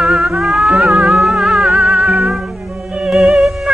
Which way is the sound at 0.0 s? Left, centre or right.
Centre.